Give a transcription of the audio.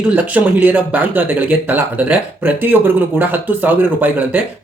ಲಕ್ಷ ಮಹಿಳೆಯರ ಬ್ಯಾಂಕ್ ಖಾತೆಗಳಿಗೆ ತಲಾ, ಅಂತಂದ್ರೆ ಪ್ರತಿಯೊಬ್ಬರಿಗೂ ಕೂಡ 10,000 ರೂಪಾಯಿಗಳಂತೆ.